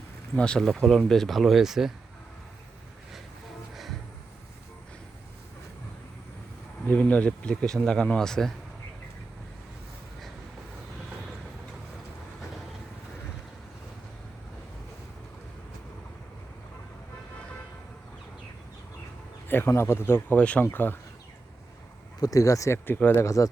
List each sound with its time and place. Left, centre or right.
0.3 s speech: centre
6.8 s speech: centre
19.5 s speech: left
20.4 s speech: centre
20.7 s speech: left
22.2 s speech: left